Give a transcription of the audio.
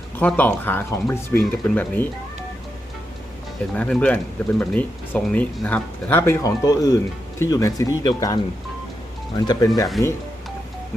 ข้อต่อขาของ Blitzwing จะเป็นแบบนี้ เห็นไหมเพื่อนๆ จะเป็นแบบนี้ทรงนี้นะครับ แต่ถ้าเป็นของตัวอื่นที่อยู่ในซีรีส์เดียวกัน มันจะเป็นแบบนี้